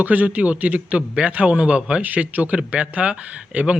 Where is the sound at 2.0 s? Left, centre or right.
Right.